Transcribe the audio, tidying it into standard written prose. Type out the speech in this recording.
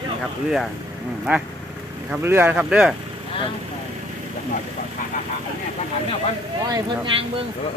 นี่ครับเรือ มา นี่ครับเรือนะครับเด้อ ครับ โอ้ย เพิ่นย่างเบิ่ง